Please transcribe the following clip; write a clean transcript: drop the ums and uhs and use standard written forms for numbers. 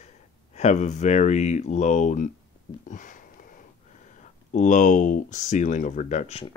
have a very low ceiling of reduction.